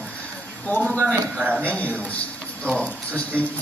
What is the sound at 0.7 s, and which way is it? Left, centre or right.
Speech, left.